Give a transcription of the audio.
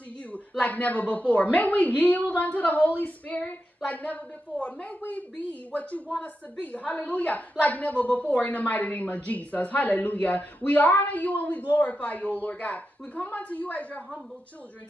To you like never before. May we yield unto the Holy Spirit like never before. May we be what you want us to be. Hallelujah. Like never before in the mighty name of Jesus. Hallelujah. We honor you and we glorify you, O Lord God. We come unto you as your humble children.